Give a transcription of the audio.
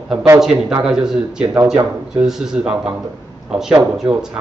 很抱歉，你大概就是剪刀浆糊，就是四四方方的，好，效果就差。